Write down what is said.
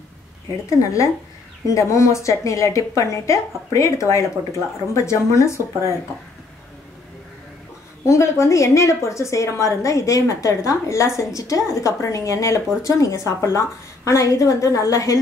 எடுத்து நல்லா இந்த மோமோஸ் சட்னியில் டிப் பண்ணிவிட்டு அப்படியே எடுத்து வாயில் போட்டுக்கலாம். ரொம்ப ஜம்முன்னு சூப்பராக இருக்கும். உங்களுக்கு வந்து எண்ணெயில் பொரிச்சு செய்கிற மாதிரி இருந்தால் இதே மெத்தடு தான் எல்லாம் செஞ்சுட்டு அதுக்கப்புறம் நீங்கள் எண்ணெயில் பொரிச்சும் நீங்கள் சாப்பிட்லாம். ஆனால் இது வந்து நல்லா ஹெல்த்.